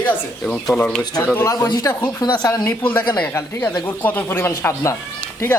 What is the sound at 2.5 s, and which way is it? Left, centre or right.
Speech, left.